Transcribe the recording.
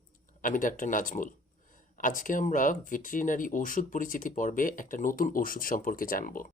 আমি ডাক্তার নাজমুল। আজকে আমরা ভেটেরিনারি ওষুধ পরিচিতি পর্বে একটা নতুন ওষুধ সম্পর্কে জানব।